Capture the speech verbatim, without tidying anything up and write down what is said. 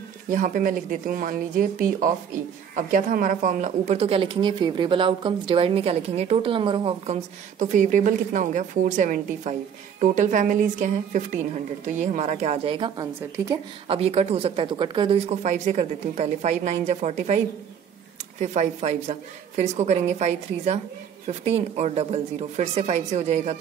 यहाँ पे मैं लिख देती हूँ, मान लीजिए पी ऑफ ई। अब क्या था हमारा फॉर्मूला, ऊपर तो क्या लिखेंगे favourable outcomes, divide में क्या लिखेंगे total number of outcomes. तो फेवरेबल कितना हो गया four seventy five, total families क्या है फिफ्टीन हंड्रेड, तो ये हमारा क्या आ जाएगा आंसर, ठीक है। अब ये कट हो सकता है तो कट कर दो, इसको फाइव से कर देती हूँ पहले, फाइव नाइन जा फोर्टी फाइव, फिर फाइव फाइव जा, फिर इसको करेंगे फाइव थ्री जा फिफ्टीन और डबल जीरो, फिर से फाइव से हो जाएगा।